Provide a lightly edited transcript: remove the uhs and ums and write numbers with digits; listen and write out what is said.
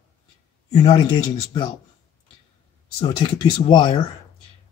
You're not engaging this belt. So take a piece of wire.